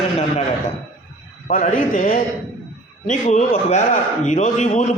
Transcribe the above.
అన్నాడట. వాళ్ళు అడిగితే, నీకు ఒకవేళ ఈరోజు ఈ ఊరు